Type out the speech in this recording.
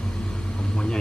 หอมหัวใหญ่